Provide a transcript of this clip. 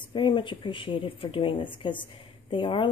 Very much appreciated for doing this because they are a